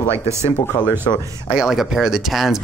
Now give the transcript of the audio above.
Like the simple color. So I got like a pair of the tans.